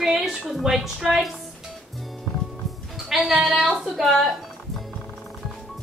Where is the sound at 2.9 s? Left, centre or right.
Centre.